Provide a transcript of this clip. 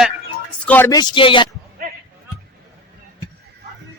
Skor 5 ga.